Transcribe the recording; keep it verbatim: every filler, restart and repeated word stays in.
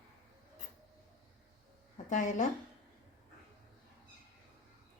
आता ह्याला.